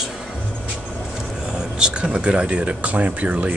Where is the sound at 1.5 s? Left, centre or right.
Centre.